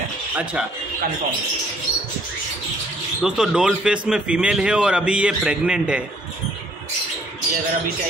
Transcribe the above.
अच्छा, कंफर्म। दोस्तों डोल फेस में फीमेल है और अभी ये प्रेग्नेंट है। ये अगर अभी।